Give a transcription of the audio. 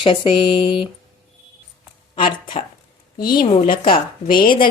ಅರ್ಥ: ಈ ಮೂಲಕ ವೇದ.